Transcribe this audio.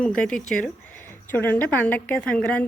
ముగ్గు అయితే ఇచ్చారు. చూడండి, పండగకి సంక్రాంతి.